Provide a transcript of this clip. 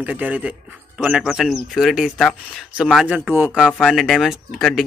జరిగితే 200% షూరిటీ ఇస్తా. So maximum 2 ఒక 500 డైమండ్స్ ఇక్కడ.